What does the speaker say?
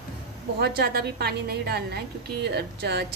बहुत ज़्यादा भी पानी नहीं डालना है क्योंकि।